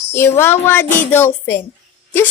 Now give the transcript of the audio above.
Irrawaddy dolphin. This